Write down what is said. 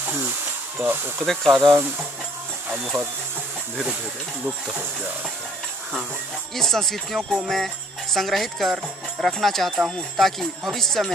तो ओकरे कारण अब हर धीरे धीरे लुप्त हो गया है। हाँ, इस संस्कृतियों को मैं संग्रहित कर रखना चाहता हूँ ताकि भविष्य में।